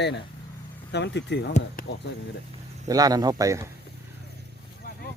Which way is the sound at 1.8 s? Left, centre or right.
Left.